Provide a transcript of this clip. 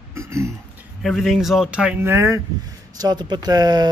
Everything's all tight in there. Still have to put the